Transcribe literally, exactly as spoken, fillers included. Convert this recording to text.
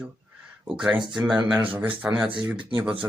Ukraińscy mę- mężowie stanu, jacyś wybitni wodzowie.